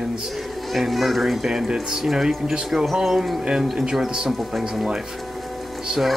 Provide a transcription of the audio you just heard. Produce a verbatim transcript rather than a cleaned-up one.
And murdering bandits. You know, you can just go home and enjoy the simple things in life. So.